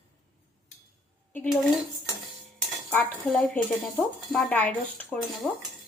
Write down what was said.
এগুলো আমি কাঠখোলায় ভেজে নেব বা ড্রাই রোস্ট করে নেব।